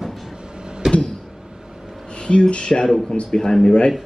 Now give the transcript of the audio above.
Huge shadow comes behind me, right?